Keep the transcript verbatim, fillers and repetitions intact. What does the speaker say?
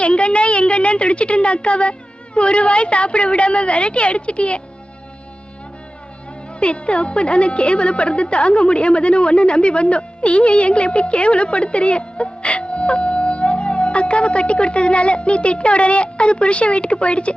எங்கண்ணா எங்கண்ணா துடிச்சிட்டு இருந்த அக்காவை ஒரு வாய் சாப்பிட விடாம விரட்டி அடிச்சிட்டியே. பெத்த அப்பனால கேவலப்படுறது தாங்க முடியாம தானே உன்னை நம்பி வந்தோம். நீ ஏன் எங்களை எப்படி கேவலப்படுத்துறிய? அக்காவை கட்டி கொடுத்ததுனால நீ திட்டின உடனே அது புருஷன் வீட்டுக்கு போயிடுச்சு.